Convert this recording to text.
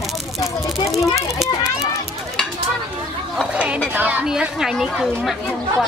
OK អ្នកទាំងអស់គ្នាថ្ងៃនេះគឺម៉ាក់ខ្ញុំគាត់។